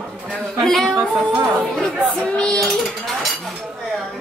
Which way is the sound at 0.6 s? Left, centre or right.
Centre.